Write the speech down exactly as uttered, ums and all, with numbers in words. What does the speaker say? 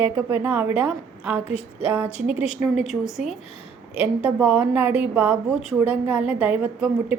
లేకపోయినా ఆవిడ ఆ కృష్ణ చిన్ని కృష్ణుడిని చూసి ఎంత బాగున్నాడు ఈ బాబు, చూడంగానే దైవత్వం ఉట్టి.